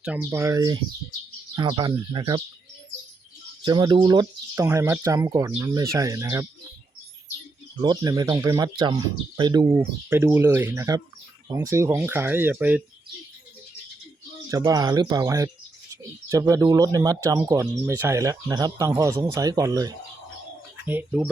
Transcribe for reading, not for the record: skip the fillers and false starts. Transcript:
จำไป5,000นะครับ จะมาดูรถต้องให้มัดจำก่อนมันไม่ใช่นะครับ รถเนี่ยไม่ต้องไปมัดจำไปดูเลยนะครับ ของซื้อของขายอย่าไป จะบ้าหรือเปล่าให้ จะไปดูรถในมัดจำก่อนไม่ใช่แล้วนะครับ ตั้งข้อสงสัยก่อนเลย นี่ดู